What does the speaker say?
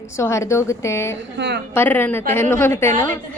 So ಹರಿದೋಗುತ್ತೆ, per ಅನ್ನತ್ತೆ ಅನ್ನೋತ್ತೇನೋ.